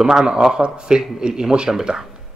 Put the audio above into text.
بمعنى آخر فهم ال emotion بتاعهم.